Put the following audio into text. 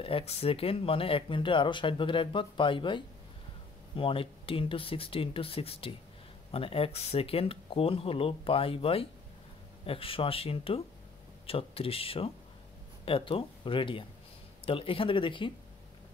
এক সেকেন্ড মানে এক মিনিটে আরও 60 ভাগের এক ভাগ, pi by 180 into 60 into 60, মানে এক সেকেন্ড কোণ হলো pi by 180 into 3600 এত রেডিয়ান। তাহলে এখান থেকে দেখি।